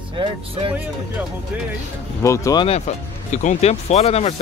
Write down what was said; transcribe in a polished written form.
Certo, certo. Indo, aqui, ó, voltei aí, né? Voltou, né? Ficou um tempo fora, né, Marcelo?